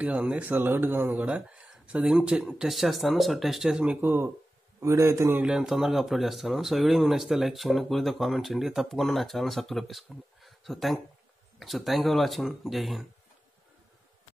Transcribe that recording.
ఉంది, సో లౌడ్గా ఉంది కూడా. సో దీన్ని టెస్ట్ చేస్తాను. సో టెస్ట్ చేసి మీకు వీడియో అయితే నేను వీలైనంత తొందరగా అప్లోడ్ చేస్తాను. సో వీడియో మీకు నచ్చితే లైక్ చేయండి, కుదిరితే కామెంట్ చేయండి, తప్పకుండా నా ఛానల్ సబ్స్క్రైబ్ చేసుకోండి. So thank you for watching. Jai Hind.